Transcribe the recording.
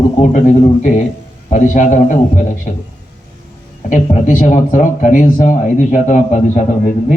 3 కోట్ల నిధులు ఉంటే 10% అంటే 30 లక్షలు. అంటే ప్రతి సంవత్సరం కనీసం 5% 10% నిధుల్ని.